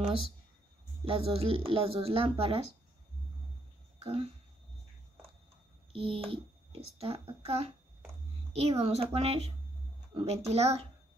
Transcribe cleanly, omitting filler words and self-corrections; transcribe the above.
Las dos lámparas acá y está acá, y vamos a poner un ventilador.